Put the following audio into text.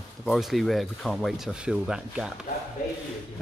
But obviously we can't wait to fill that gap.